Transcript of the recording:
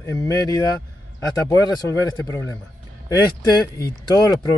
En Mérida hasta poder resolver este problema. Este y todos los problemas.